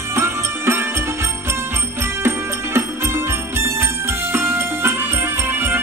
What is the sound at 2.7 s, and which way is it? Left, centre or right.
Music, right.